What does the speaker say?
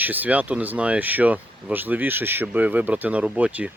Ще свято, не знаю, що важливіше, щоб вибрати на роботі.